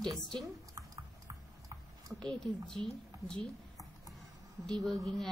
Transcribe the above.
Testing. Okay, it is G, G, debugging.